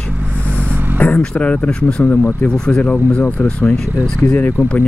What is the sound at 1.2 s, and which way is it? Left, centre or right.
Speech, left.